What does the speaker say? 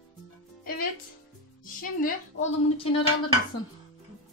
Evet. Şimdi oğlumunu kenara alır mısın?